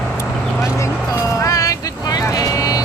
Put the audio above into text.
Morning po. Hi, good morning.